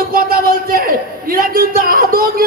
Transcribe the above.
কথা বলছে, এরা কিন্তু আদৌ।